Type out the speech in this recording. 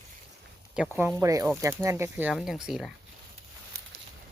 เจ้าของบ่ได้ออกจากเฮือนจักเทื่อมันจังซี่ล่ะ